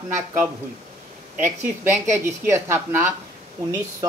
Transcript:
कब हुई? Axis bank है जिसकी स्थापना 1900।